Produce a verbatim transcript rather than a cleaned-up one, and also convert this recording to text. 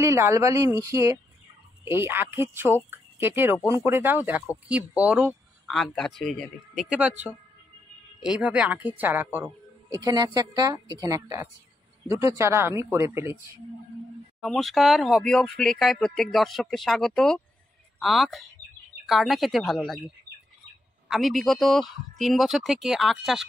লাল বালি মিশিয়ে এই আখের ছোপ কেটে রোপণ করে দাও, দেখো কি বড় আখ গাছ হয়ে যাবে। দেখতে পাচ্ছ? এইভাবে আখের চারা করো। এখানে আছে একটা, এখানে একটা আছে, দুটো চারা আমি করে ফেলেছি। নমস্কার, হবি অফ সুলেখায় প্রত্যেক দর্শককে স্বাগত। আখ কার না খেতে ভালো লাগে? আমি বিগত তিন বছর থেকে আখ চাষ।